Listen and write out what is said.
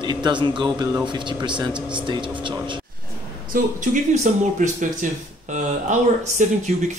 It doesn't go below 50% state of charge. So to give you some more perspective, our 7 cubic